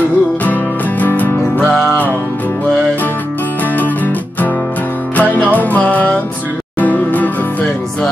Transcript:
Around the way. Pay no mind to the things.